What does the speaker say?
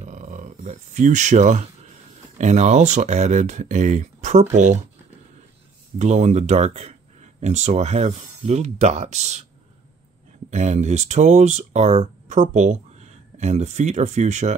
That fuchsia, and I also added a purple glow in the dark, and so I have little dots, and his toes are purple and the feet are fuchsia.